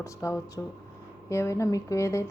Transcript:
కావచ్చు, ఏవైనా మీకు ఏదైతే.